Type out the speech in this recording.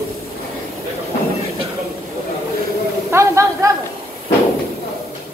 Πάμε, πάμε, μπράβο.